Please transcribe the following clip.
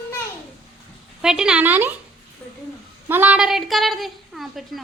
పెట్టినా నాని? మళ్ళీ ఆడ రెడ్ కలర్ది పెట్టిన.